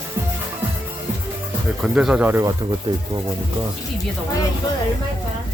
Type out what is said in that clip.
네, 근대사 자료 같은 것도 있고 보니까. TV 위에다 올려. 이건 얼마일까?